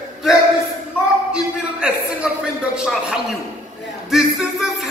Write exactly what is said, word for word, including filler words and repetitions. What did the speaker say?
There is not even a single thing that shall harm you. Diseases.